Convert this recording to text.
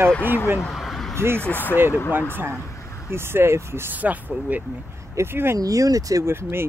Even Jesus said at one time, he said, if you suffer with me, if you're in unity with me,